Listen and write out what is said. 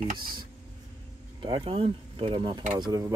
Piece back on, but I'm not positive about.